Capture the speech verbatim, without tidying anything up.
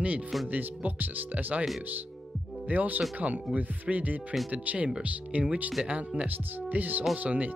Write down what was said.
Need for these boxes as I use. They also come with three D printed chambers in which the ant nests. This is also neat.